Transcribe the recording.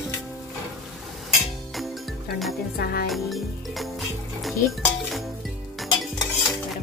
Turn natin sa high heat. Para